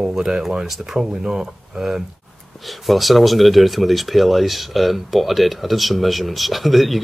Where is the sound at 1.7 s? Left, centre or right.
Centre.